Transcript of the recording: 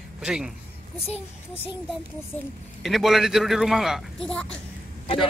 Pusing. Pusing, pusing, dan pusing. Ini boleh ditiru di rumah nggak? Tidak. Tidak.